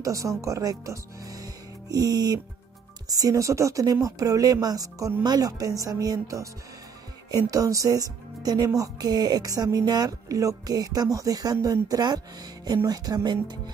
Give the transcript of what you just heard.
Son correctos. Y si nosotros tenemos problemas con malos pensamientos, entonces tenemos que examinar lo que estamos dejando entrar en nuestra mente.